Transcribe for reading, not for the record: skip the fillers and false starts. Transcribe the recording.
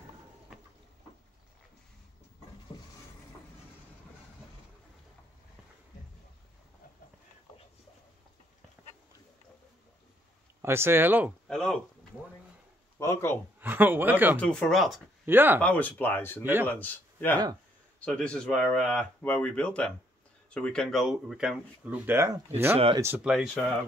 I say hello. Hello. Good morning. Welcome. Welcome. Welcome to Ferrad. Yeah. Power Supplies in Netherlands. Yeah. So this is where we built them. So we can go. We can look there. It's a place.